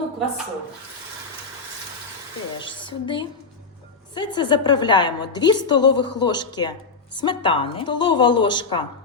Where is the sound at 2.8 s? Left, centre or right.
Centre.